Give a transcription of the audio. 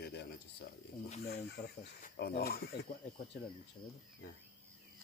Ed è necessario. È ancora fresco. Oh no. E qua c'è la luce, vedi? Eh.